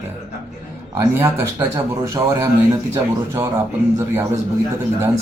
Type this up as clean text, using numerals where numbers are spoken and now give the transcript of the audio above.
आहे. आणि ह्या कष्टाच्या भरोशावर, ह्या मेहनतीच्या भरोशावर आपण जर यावेळेस बघितलं तर विधान.